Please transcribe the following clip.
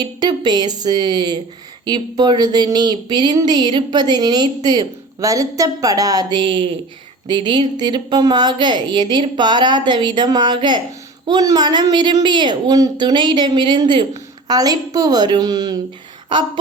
விட்டு பேசு. இப்பொழுது நீ பிரிந்து இருப்பதை நினைத்து வருத்தப்படாதே. திடீர் திருப்பமாக எதிர்பாராத விதமாக உன் மனம் விரும்பிய உன் துணையிடமிருந்து அழைப்பு வரும்.